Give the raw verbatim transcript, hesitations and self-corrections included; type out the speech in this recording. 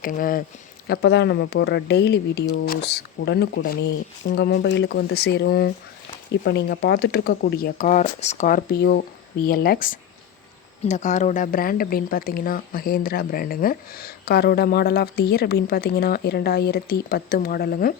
பண்ணிக்கோங்க. அப்போ தான் நம்ம போடுற டெய்லி வீடியோஸ் உடனுக்குடனே உங்கள் மொபைலுக்கு வந்து சேரும். இப்போ நீங்கள் பார்த்துட்ருக்கக்கூடிய கார் ஸ்கார்பியோ விஎல்எக்ஸ். இந்த காரோட பிராண்ட் அப்படின்னு பார்த்தீங்கன்னா மகேந்திரா பிராண்டுங்க. காரோட model of the year அப்படின்னு பார்த்தீங்கன்னா இரண்டாயிரத்தி பத்து மாடலுங்க.